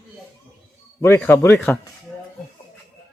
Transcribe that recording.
Burikha, burikha.